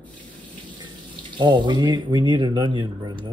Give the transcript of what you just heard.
Oh, we need an onion, Brenda.